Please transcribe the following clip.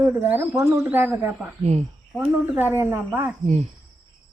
வீட்டுக்காரன் பொண்ணு வீட்டுக்காரனை கேட்பான். பொண்ணு வீட்டுக்காரன் என்னப்பா?